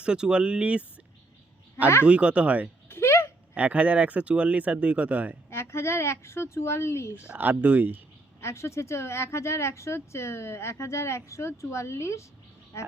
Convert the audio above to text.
144 আর 2 কত হয়? কি? 1144 আর 2 কত হয়? 1144 আর 2। 1144।